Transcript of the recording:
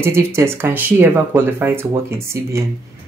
Quantitative test, can she ever qualify to work in CBN?